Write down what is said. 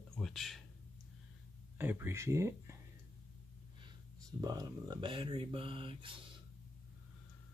Which I appreciate. It's the bottom of the battery box.